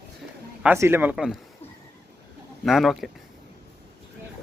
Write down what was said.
ಹಾಸಿ ಇಲ್ಲೇ ಮಲ್ಕೊಳ್ಳೋಣ. ನಾನು ಓಕೆ.